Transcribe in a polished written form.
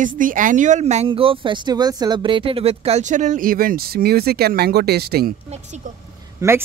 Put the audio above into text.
Is the annual mango festival celebrated with cultural events, music and mango tasting? Mexico.